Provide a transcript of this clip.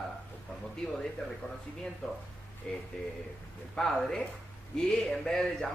con motivo de este reconocimiento del padre, y en vez de llamar